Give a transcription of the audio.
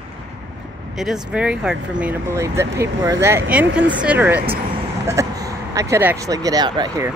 It is very hard for me to believe that people are that inconsiderate. I could actually get out right here.